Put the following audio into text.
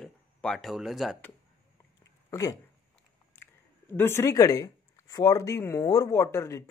पाठवलं जातं. ओके, दुसरीकडे for the more water.